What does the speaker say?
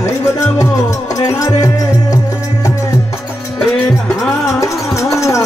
हरि बधावो नैणा रे। ए हाँ।